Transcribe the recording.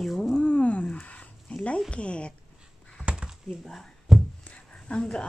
Yun. I like it. Diba? Ang gaan.